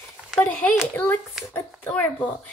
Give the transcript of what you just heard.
But hey, it looks adorable.